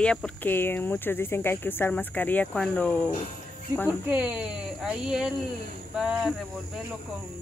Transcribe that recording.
Porque muchos dicen que hay que usar mascarilla cuando... Sí, porque ahí él va a revolverlo con